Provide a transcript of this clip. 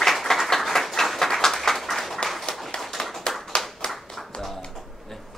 자, 네.